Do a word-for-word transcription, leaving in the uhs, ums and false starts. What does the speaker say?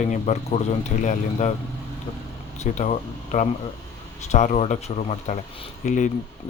ಬರ್ಕೂಡ್ದು ಅಂತ ಹೇಳಿ ಅಲ್ಲಿಂದ ಸೀತಾ ರಾಮ ಸ್ಟಾರ್ ಹೊರಡೋಕ್ಕೆ ಶುರು ಮಾಡ್ತಾಳೆ. ಇಲ್ಲಿ.